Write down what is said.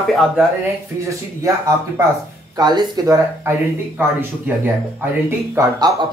पे आप जा रहे हैं फीस रसीद या आपके पास कॉलेज के द्वारा identity card issue किया गया है, आइडेंटिटी कार्ड आप।